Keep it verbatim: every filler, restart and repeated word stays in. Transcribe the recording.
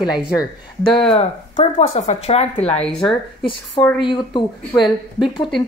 Tranquilizer. The purpose of a tranquilizer is for you to, well, be put into